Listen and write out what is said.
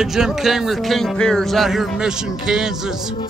Jim King with Kingpiers out here in Mission, Kansas.